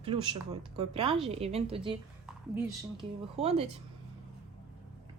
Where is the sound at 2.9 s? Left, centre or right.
Centre.